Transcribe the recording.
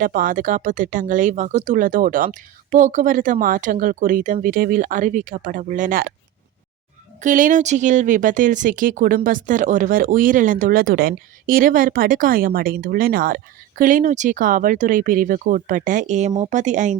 பாதுகாப்பு திட்டங்களை வகுத்துள்ளதோடு போக்குவரத்து மாற்றங்கள் குறித்தும் விரைவில் அறிவிக்கப்பட உள்ளனர். கிளிநொச்சியில் விபத்தில் சிக்கி குடும்பஸ்தர் ஒருவர் உயிரிழந்துள்ளதுடன் இருவர் படுகாயமடைந்துள்ளனர். கிளிநொச்சி காவல்துறை பிரிவுக்கு உட்பட்ட A35.